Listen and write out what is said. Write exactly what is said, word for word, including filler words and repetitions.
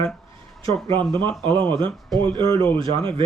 Çok randıman alamadım. O öyle olacağını.